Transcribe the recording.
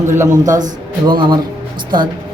আলহামদুলিল্লাহ মুমতাজ এবং আমার উস্তাদ।